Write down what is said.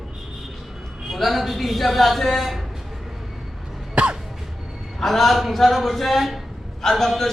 প্রধান অতিথি হিসাবে আছে আলহাজ মোশাররফ হোসেন, ভারপ্রাপ্ত।